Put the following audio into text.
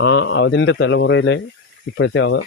അതിന്റെ തലമുറയിലെ ഇപ്പോഴത്തെ.